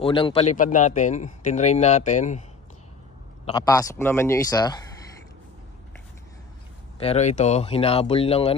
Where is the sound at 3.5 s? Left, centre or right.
Centre.